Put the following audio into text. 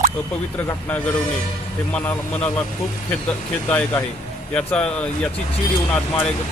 अपवित्र घटना घडवणे हे मनाला खूप खेददायक आहे. याची चीड येऊन आज.